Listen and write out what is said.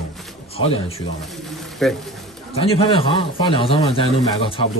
好点的渠道买。对，咱去拍卖行花两三万，咱也能买个差不多。